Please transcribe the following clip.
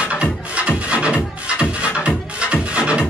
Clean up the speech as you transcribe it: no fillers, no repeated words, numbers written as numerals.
(no speech)